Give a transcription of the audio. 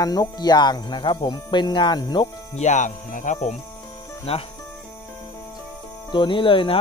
นกยางนะครับผมเป็นงานนกยางนะครับผม นะ ตัวนี้เลยนะ